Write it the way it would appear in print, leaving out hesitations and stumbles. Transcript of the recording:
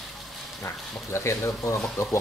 นะมะเขือเทศเริ่มมะเขือพวง